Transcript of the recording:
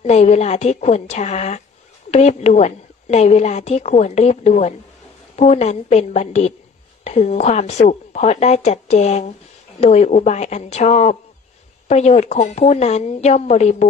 ในเวลาที่ควรช้า รีบด่วนในเวลาที่ควรรีบด่วน ผู้นั้นเป็นบัณฑิตถึงความสุขเพราะได้จัดแจงโดยอุบายอันชอบ ประโยชน์ของผู้นั้นย่อมบริบู